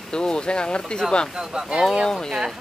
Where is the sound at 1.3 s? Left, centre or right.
Centre.